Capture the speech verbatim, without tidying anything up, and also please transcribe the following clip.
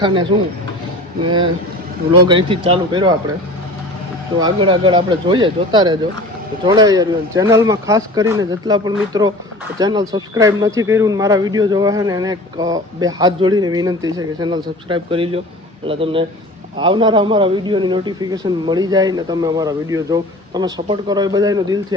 ને શું ને વ્લોગ અહીંથી જ ચાલુ કર્યો આપણે. તો આગળ આગળ આપણે જોઈએ, જોતા રહેજો, તો જોડાઈ રહ્યો ચેનલમાં. ખાસ કરીને જેટલા પણ મિત્રો ચેનલ સબસ્ક્રાઈબ નથી કર્યું ને મારા વિડીયો જોવા છે ને, એને એક, અ, બે હાથ જોડીને વિનંતી છે કે ચેનલ સબસ્ક્રાઈબ કરી લો, એટલે તમને આવનારા અમારા વિડીયોની નોટિફિકેશન મળી જાય ને તમે અમારા વિડીયો જો, તમે સપોર્ટ કરો એ બધાનો દિલથી.